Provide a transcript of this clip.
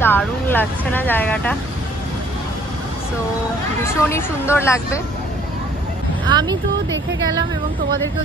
দারুণ লাগছে না জায়গাটা? সো ভীষণই সুন্দর লাগবে। আমি তো দেখে গেলাম এবং তোমাদেরকেও।